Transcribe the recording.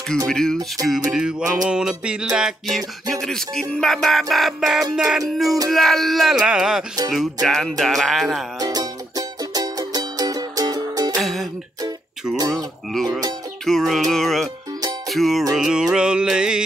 Scooby-Doo, Scooby-Doo, I wanna be like you. You're gonna ski ba ba ba ba na nu la la la lu dan da da da. And Tura lura, Tura lura, Tura lura lay.